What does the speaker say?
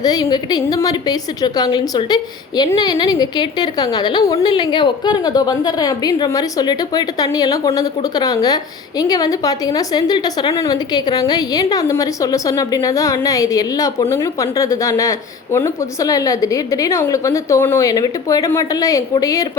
இவங்ககிட்ட இந்த மாதிரி பேசிட்டு இருக்காங்களேன்னு சொல்லிட்டு என்ன என்னன்னு இங்கே கேட்டே இருக்காங்க. அதெல்லாம் ஒன்றும் இல்லைங்க, உட்காருங்க, அதோ வந்துடுறேன் அப்படின்ற மாதிரி சொல்லிட்டு போயிட்டு தண்ணியெல்லாம் கொண்டு வந்து கொடுக்குறாங்க. இங்கே வந்து பார்த்தீங்கன்னா செந்தில்கிட்ட சரவணன் வந்து கேட்குறாங்க, ஏன்டா அந்த மாதிரி சொல்ல சொன்ன அப்படின்னா தான், அண்ணன் இது எல்லா பொண்ணுங்களும் பண்ணுறது தானே, ஒன்றும் புதுசெல்லாம் இல்லை, திடீர் திடீர்னு அவங்களுக்கு வந்து தோணும், என்னை விட்டு போயிட மாட்டேன்ல, என் கூடயே இருப்ப.